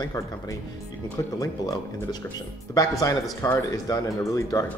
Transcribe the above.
Playing Card Company, you can click the link below in the description. The back design of this card is done in a really dark